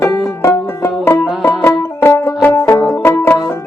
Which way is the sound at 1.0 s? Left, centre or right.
Left.